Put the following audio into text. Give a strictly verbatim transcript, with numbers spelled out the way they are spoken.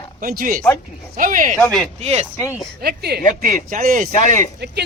पंचवीस. पंचवीस. सव्वीस. सव्वीस. तीस. तीस. एकतीस. एकतीस. चाळीस. चाळीस. एक्केचाळीस.